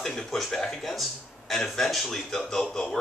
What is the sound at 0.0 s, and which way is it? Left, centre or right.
Speech, centre.